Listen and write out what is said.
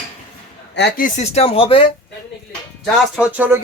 একই সিস্টেম হবে, জাস্ট হচ্ছে হলো।